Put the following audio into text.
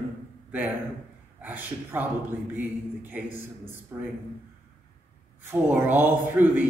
There, as should probably be the case in the spring. For all through the